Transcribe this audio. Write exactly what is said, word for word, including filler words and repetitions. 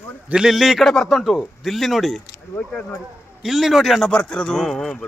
ದಿಲ್ಲಿ ಇಲ್ಲಿ ಈ ಕಡೆ ಬರ್ತುಂಟು. ದಿಲ್ಲಿ ನೋಡಿ, ಇಲ್ಲಿ ನೋಡಿ ಅಣ್ಣ ಬರ್ತಿರೋದು.